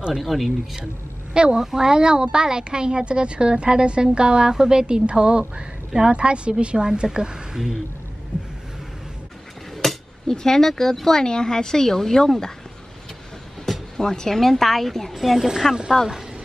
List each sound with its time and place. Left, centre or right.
0.1 s speech: centre
1.3 s a child's voice: centre
9.8 s speech: centre
13.7 s speech: centre